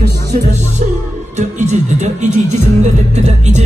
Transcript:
是的是，的一只的一只，的的的一只。